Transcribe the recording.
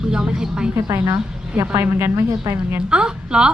ยอมไม่เคยไป ไม่เคยไปเนาะอยากไปเหมือนกันไม่เคยไปเหมือนกัน อ้าวเหรอ?